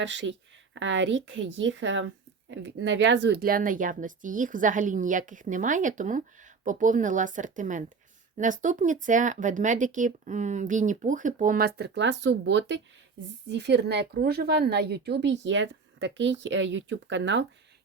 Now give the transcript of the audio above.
Перший рік їх нав'язую для наявності. Їх взагалі ніяких немає, тому поповнила асортимент. Наступні це ведмедики Вінні-Пухи по майстер-класу боти Зефірне кружево. На Ютубі є такий YouTube канал.